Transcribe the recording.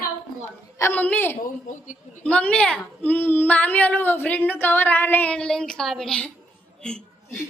આ mummy, mummy, મામી ઓલું ફ્રીજનું કવર આ લઈને લઈને ખાવા બેઠા.